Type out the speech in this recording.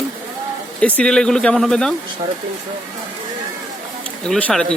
এই সিরিয়াল এগুলো কেমন হবে দাম? 350। এগুলো 350।